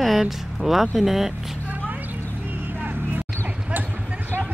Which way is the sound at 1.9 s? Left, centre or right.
Right.